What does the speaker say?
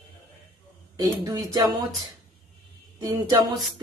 এই 2 চামচ 3 চামচ।